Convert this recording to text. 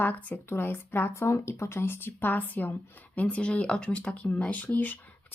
Która jest pracą i po części pasją. Więc jeżeli o czymś takim myślisz,